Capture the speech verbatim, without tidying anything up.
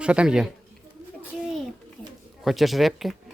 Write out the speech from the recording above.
Що там є? Рибки. Хочеш рибки?